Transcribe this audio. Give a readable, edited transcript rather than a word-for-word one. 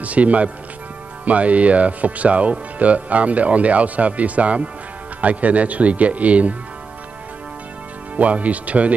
See my Fook Sau, the arm that on the outside of this arm, I can actually get in while he's turning.